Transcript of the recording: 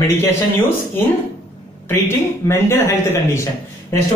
Medication use in treating mental health condition. Next.